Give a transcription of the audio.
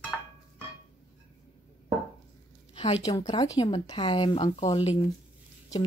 ហើយចុងក្រោយខ្ញុំបន្ថែមអង្ករលីង។